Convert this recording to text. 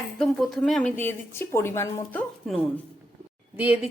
একদম প্রথমে আমি দিয়ে দিচ্ছি পরিমাণ মতো নুন, দিয়ে দিচ্ছি।